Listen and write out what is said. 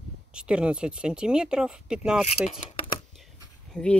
14 сантиметров, 15. Весь.